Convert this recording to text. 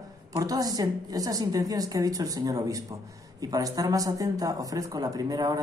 por todas esas intenciones que ha dicho el señor obispo. Y para estar más atenta, ofrezco la primera hora.